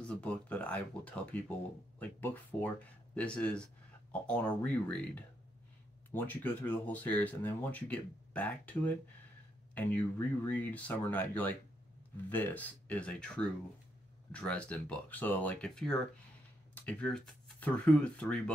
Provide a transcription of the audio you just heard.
Is a book that I will tell people, like book 4, this is on a reread. Once you go through the whole series and then once you get back to it and you reread Summer Night, you're like, this is a true Dresden book. So like if you're through 3 books.